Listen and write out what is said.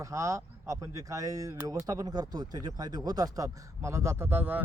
हा आपण जे काय व्यवस्थापन करतो त्याचे फायदे होत असतात. मला जाता जाता.